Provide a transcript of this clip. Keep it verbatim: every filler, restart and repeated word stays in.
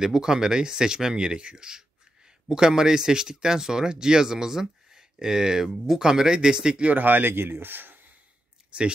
Bu kamerayı seçmem gerekiyor. Bu kamerayı seçtikten sonra cihazımızın e, bu kamerayı destekliyor hale geliyor.